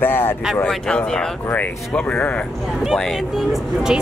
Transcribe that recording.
Bad. People are like, Everyone tells you. Grace, what were you playing? Things.